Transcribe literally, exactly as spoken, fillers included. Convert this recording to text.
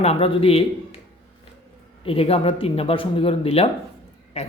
আমরা যদি এটাকে আমরা তিন নম্বর সমীকরণ দিলাম।